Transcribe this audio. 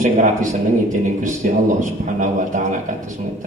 Sing ora disenengi dening Gusti Allah Subhanahu wa taala kados ngoten.